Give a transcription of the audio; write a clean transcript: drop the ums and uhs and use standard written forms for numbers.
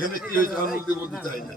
এখানে কি হয়েছে আমি মুখ দিয়ে বলতে চাই না।